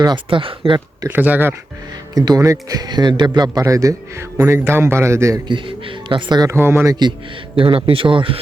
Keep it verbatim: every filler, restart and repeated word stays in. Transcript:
রাস্তাঘাট একটা জায়গার কিন্তু অনেক ডেভেলপ বাড়ায় দেয়, অনেক দাম বাড়ায় দেয় আর কি। রাস্তাঘাট হওয়া মানে কি, যখন আপনি শহর।